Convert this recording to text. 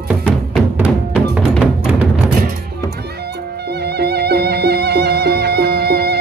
(no speech)